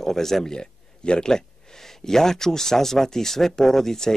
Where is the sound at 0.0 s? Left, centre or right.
Centre.